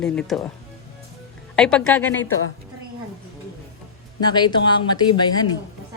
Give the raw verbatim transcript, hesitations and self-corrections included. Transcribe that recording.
Din ito ah. Ay, pagka ganito ah. three hundred. Naka ito nga ang matibay, han eh.